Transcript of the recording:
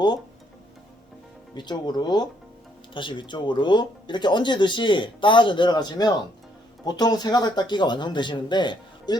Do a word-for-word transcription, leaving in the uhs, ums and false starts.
위쪽으로, 다시 위쪽으로 이렇게 얹듯이 닦아져 내려가시면 보통 세 가닥 닦기가 완성되시는데.